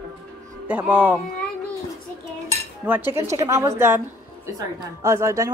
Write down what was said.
ផ្ទះបង I need chicken. You want chicken? Chicken almost done. It's already done. Oh, it's already done.